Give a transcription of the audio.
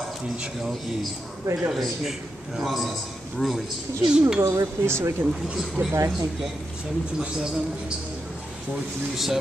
H-L-E. Right over here. Ruley. Could you move over, please, so we can get by? Thank you. 727-437.